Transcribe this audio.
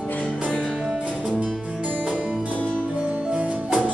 (no speech)